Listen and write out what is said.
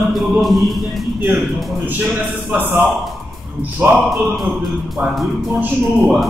Manter o domínio o tempo inteiro. Então, quando eu chego nessa situação, eu jogo todo o meu peso no quadril e continua.